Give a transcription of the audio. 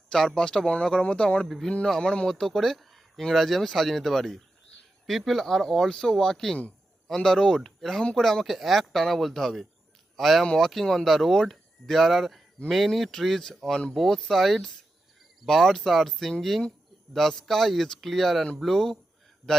চার পাঁচটা বর্ণনা করার মতো আমার বিভিন্ন আমার মতো করে ইংরাজি আমি সাজিয়ে নিতে পারি। People are also walking on the road, এরকম করে আমাকে এক টানা বলতে হবে। I am walking on the road. There are many trees on both sides. Birds are singing. The sky is clear and blue. The